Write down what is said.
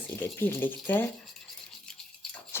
İle birlikte.